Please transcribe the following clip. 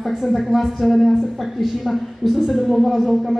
Fakt jsem taková střelená, já se fakt těším a už jsem se domlouvala s holkama,